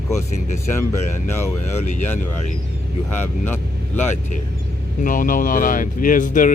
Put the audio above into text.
Because in December and now in early January you have not light here. No, light. Yes, there.